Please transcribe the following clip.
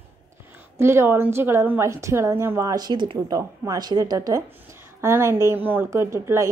ഇതിലൊരു ഓറഞ്ച് കളറും വൈറ്റ് കളറും ഞാൻ വാഷ് ചെയ്തിട്ടു കേട്ടോ. വാഷ് ചെയ്തിട്ടിട്ട് അതാണ് എന്റെ ഈ മോൾക്ക് ഇട്ടിട്ടുള്ള.